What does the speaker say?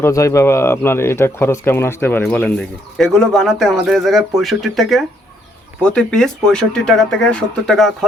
খরচ হয় বা আপনার এটা খরচ কেমন আসতে পারে বলেন দেখি। এগুলো বানাতে আমাদের এই জায়গায় 65 থেকে প্রতি পিস 65 টাকা থেকে 70 টাকা।